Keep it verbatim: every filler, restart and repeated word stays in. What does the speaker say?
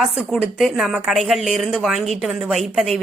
காசு கொடுத்து நம்ம கடைகள்ல இருந்து வாங்கிட்டு வந்து வைப்பதை.